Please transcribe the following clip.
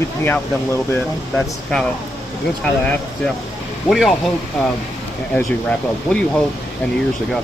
Hang out with them a little bit. That's kind of how that happens, yeah. What do y'all hope, as you wrap up, what do you hope in the years to go?